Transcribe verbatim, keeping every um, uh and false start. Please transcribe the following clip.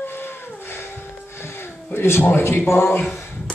We just want to keep on.